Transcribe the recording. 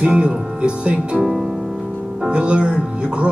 Feel, you think, you learn, you grow.